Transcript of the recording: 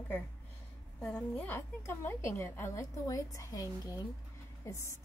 But yeah, I think I'm liking it. I like the way it's hanging. It's